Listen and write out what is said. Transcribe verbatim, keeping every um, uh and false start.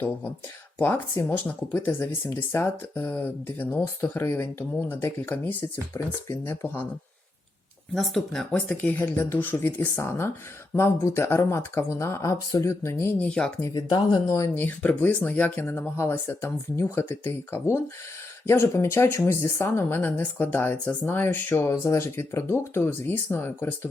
того. По акції можна купити за вісімдесят-дев'яносто гривень, тому на декілька місяців, в принципі, непогано. Наступне, ось такий гель для душу від Ісана. Мав бути аромат кавуна, абсолютно ні, ніяк не віддалено, ні приблизно, як я не намагалася там внюхати той кавун. Я вже помічаю, чомусь з Ісана в мене не складається. Знаю, що залежить від продукту, звісно, користувача.